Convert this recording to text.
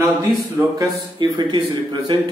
Now this locus, if it is represented